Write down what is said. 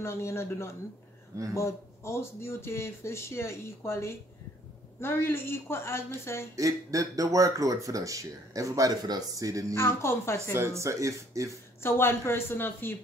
Nothing, you not do nothing. But house duty for share equally. Not really equal, as me say. The workload for us share. Everybody for us see the need. And comfortable. So if so one person of feel.